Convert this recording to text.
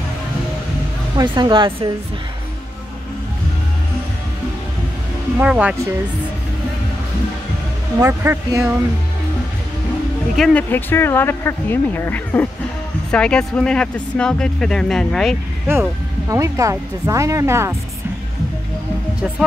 More sunglasses. More watches. More perfume. You get in the picture, a lot of perfume here. So I guess women have to smell good for their men, right? Ooh, and we've got designer masks. Just what